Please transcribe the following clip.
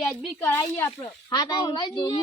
વ્યાજબી કરાવીએ આપણે. હા, તાઈ.